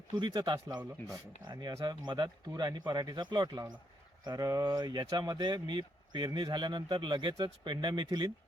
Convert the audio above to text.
तुरीचं तास लावलं आणि असा मधात तूर आणि पराठीचा प्लॉट लावला. तर याच्यामध्ये मी पेरणी झाल्यानंतर लगेचच पेंडामिथिलिन.